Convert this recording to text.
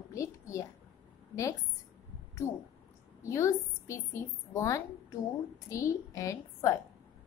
Complete किया। Next 2, use species 1, 2, 3 and 5.